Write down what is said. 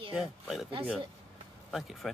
Yeah, like the video. Like it, Fred.